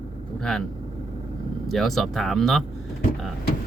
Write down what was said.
ทุกท่าน เดี๋ยวสอบถามเนาะ